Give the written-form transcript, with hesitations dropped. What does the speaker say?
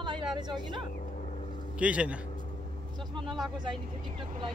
लगाइरहेको रहेछ अघि न। केही छैन। चस्मा नलाएको चाहिने थियो टिकटकको लागि।